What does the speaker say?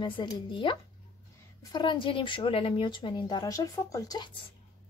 مازال ليا. الفران ديالي مشعول على 180 درجه الفوق والتحت.